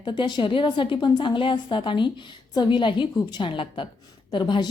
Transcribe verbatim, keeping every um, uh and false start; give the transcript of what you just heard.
तर त्या शरीरासाठी पण चांगल्या असतात आणि चवीलाही खूप छान लागतात. तर भाजी.